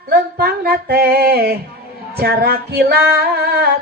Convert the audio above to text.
Lempangna teh cara kilat.